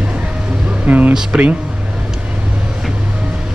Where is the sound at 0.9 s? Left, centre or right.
Right.